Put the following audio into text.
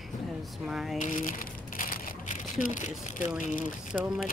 Because my tooth is feeling so much.